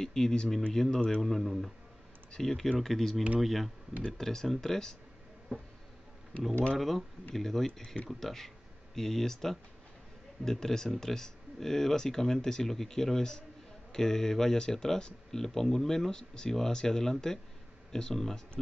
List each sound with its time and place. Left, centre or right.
0.0 s speech: centre
1.2 s speech: centre
4.2 s speech: centre
6.8 s speech: centre